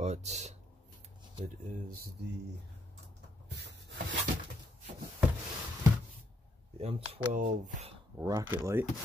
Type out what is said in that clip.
But it is the M12 Rocketlite.